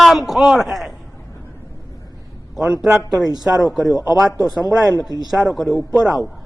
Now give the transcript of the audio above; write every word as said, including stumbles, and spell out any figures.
ખોર હૈ. કોન્ટ્રાક્ટરે ઈશારો કર્યો, અવાજ તો સંભળાય એમ નથી, ઈશારો કર્યો, ઉપર આવ.